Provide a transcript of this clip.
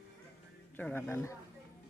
చూడండి.